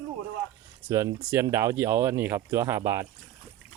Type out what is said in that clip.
ส่วนเซียนดาวที่เอาอันนี้ครับตัว5 บาท